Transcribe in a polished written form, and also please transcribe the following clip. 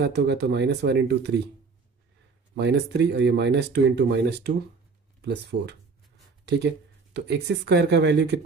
साथ होगा तो -1 इंटू 3 -3 और ये -2 इंटू -2 +4, ठीक है। तो एक्स स्क्वायर का वैल्यू कितना।